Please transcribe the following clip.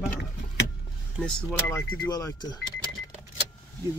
And this is what I like to do. I like to give